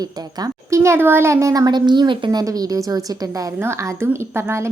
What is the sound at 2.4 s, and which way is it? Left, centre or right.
A woman's voice, right.